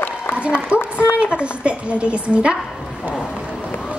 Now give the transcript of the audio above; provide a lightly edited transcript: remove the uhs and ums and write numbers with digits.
마지막 곡 사랑에 빠졌을 때 들려드리겠습니다.